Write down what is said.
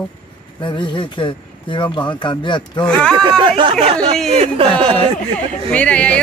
Le dije que íbamos a cambiar todo. ¡Ay, qué lindo! Mira, ya.